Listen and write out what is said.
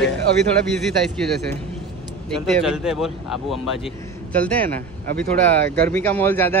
अभी थोड़ा बिजी था इसकी वजह से। देखते हैं अभी। चलते बोल आबू अंबाजी चलते हैं ना, अभी थोड़ा गर्मी का माहौल ज़्यादा।